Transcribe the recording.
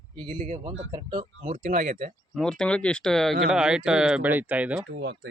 ಈಗ ಇಲ್ಲಿಗೆ ಬಂದು ಕರೆಕ್ಟ್ 3 ತಿಂಗಳಾಗೈತೆ. 3 ತಿಂಗಳಿಗೆ ಇಷ್ಟು ಗಿಡ ಹೈಟ್ 3 ತಿಂಗ್ಳಿಗೆ ಇಷ್ಟು ಬೆಳೀತಾ ಇದು. ಇಷ್ಟು ಹೂವು ಆಗ್ತದೆ.